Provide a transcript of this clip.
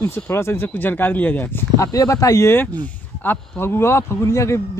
इनसे थोड़ा सा इनसे कुछ जानकारी लिया जाए। आप ये बताइए, आप फगुआ फगुनिया के।